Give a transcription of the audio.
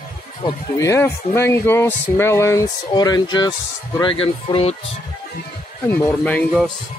What do we have? Mangoes, melons, oranges, dragon fruit, and more mangoes.